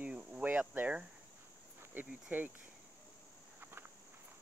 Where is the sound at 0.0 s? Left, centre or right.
Centre.